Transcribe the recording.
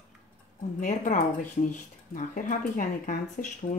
Und mehr brauche ich nicht. Nachher habe ich eine ganze Stunde.